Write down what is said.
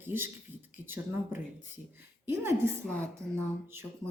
Такі ж квітки чорнобривці і надіслати нам, щоб ми.